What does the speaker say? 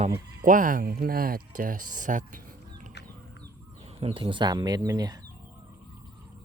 ความกว้างน่าจะสัก มันถึง 3 เมตรไหมเนี่ย